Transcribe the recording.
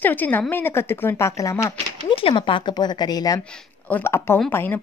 வச்சு நம்ம என்ன கற்றுக்கிறோம்னு பார்க்கலாமா? இன்னைக்கு நம்ம பார்க்க போகிற கதையில் ஒரு அப்பாவும் பையனும்.